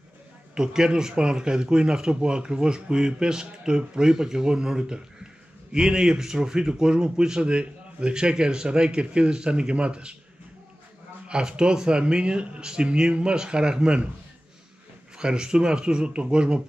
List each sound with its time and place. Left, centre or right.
0.6 s a man's voice: centre
11.2 s a man's voice: centre
15.1 s a man's voice: centre